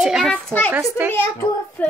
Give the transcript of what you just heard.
Til at have frokost, ikke? Du har.